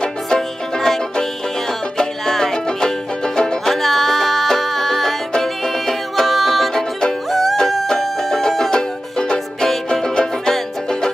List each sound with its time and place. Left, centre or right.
0.0 s music: centre
3.6 s music: centre
6.7 s music: centre
7.2 s music: centre